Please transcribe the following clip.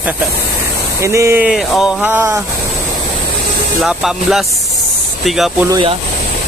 Ini OH 1830 ya.